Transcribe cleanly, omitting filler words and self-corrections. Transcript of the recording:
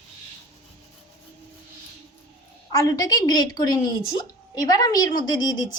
আলুটাকে গ্রেট করে নিয়েছি। এবার আমি এর মধ্যে দিয়ে দিচ্ছি।